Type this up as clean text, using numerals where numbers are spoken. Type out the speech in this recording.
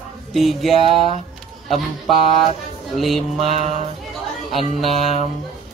3, 4, 5, 6.